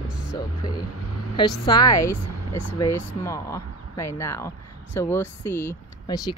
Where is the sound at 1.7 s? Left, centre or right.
Centre.